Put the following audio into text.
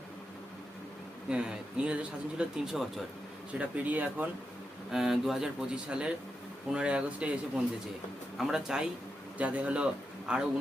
ইংরেজদের শাসন ছিল 300 বছর, সেটা পেরিয়ে এখন 2025 সালের 15ই আগস্টে এসে পৌঁছেছে। আমরা চাই যাতে হলো আরও।